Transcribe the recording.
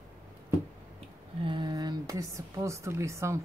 And this is supposed to be some